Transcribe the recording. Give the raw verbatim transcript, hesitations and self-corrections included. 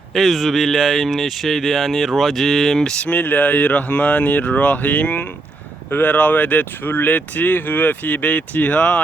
Euzubillahimineşşeytanirracim. Bismillahirrahmanirrahim. Ve ravedethülleti huve fi beytiha.